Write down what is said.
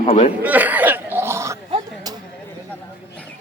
হবে।